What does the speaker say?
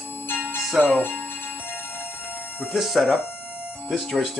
So with this setup, this joystick